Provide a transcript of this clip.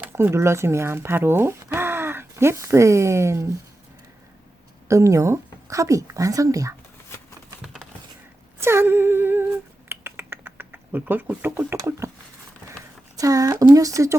꾹 눌러주면 바로 예쁜 음료 컵이 완성돼요. 짠! 꿀떡꿀떡꿀떡꿀떡. 자, 음료수.